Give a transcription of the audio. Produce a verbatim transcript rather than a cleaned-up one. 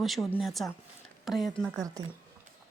शोधण्याचा प्रयत्न करते.